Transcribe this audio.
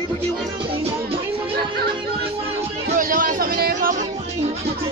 Rose, you want something in your cup?